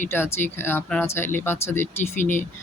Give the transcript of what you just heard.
এটা যে আপনারা চাইলে বাচ্চাদের টিফিনে।